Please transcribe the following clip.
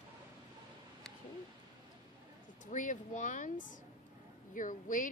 Okay. The Three of Wands. You're waiting.